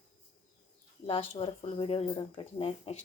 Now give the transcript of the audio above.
Last వరకు full video చూడండి friends. Next.